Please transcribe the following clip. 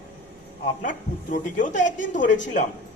আপনার পুত্রটিকেও তো একদিন ধরেছিলাম।